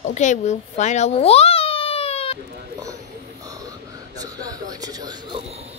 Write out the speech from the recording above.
Okay, we'll find out what.